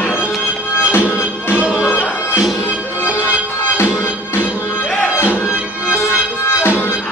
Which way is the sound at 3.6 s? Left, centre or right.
Left.